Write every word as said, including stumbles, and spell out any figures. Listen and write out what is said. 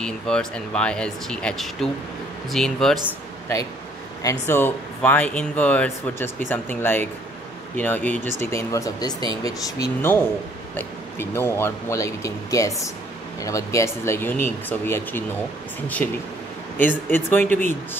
Inverse and y as G H two G inverse, right? And so y inverse would just be something like, you know, you just take the inverse of this thing, which we know, like we know, or more like we can guess, and our guess is like unique, so we actually know essentially, is it's going to be.